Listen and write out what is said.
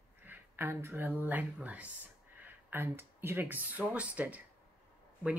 and relentless, and you're exhausted when